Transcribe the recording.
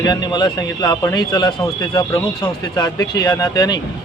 सगळ्यांनी मला सांगितलं, आपणही चला, संस्थेचा प्रमुख, संस्थेचा अध्यक्ष या नात्याने.